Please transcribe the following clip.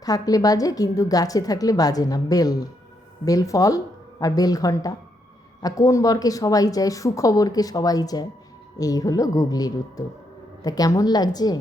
থাকলে বাজে, কিন্তু গাছে থাকলে বাজে না। বেল, বেল ফল আর বেল ঘন্টা। আর কোন বরকে সবাই চায়? সুখবরকে সবাই চায়। এই হলো গুগলির উত্তর। তা কেমন লাগছে?